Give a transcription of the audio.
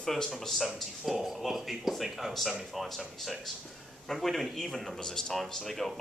First number 74. A lot of people think, oh, 75, 76. Remember, we're doing even numbers this time, so they go